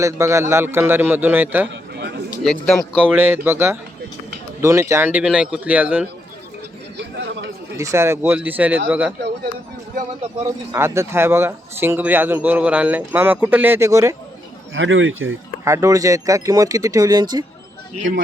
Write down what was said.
आहेत बघा, लाल कंधारीमधून आहेत, एकदम कवळे आहेत बघा. दोन्हीचे अंडे बी नाही कुठली अजून. दिसायला गोल दिसायलेत बघा. आदत आहे बघा, शिंग बी अजून बरोबर आणलं नाही. मामा, कुठले आहे ते गोरे? हाडोळीचे. हाडोळीचे आहेत का? किंमत किती ठेवली यांची? किंमत.